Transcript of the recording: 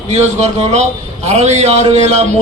నియోజకవర్గంలో 66,000.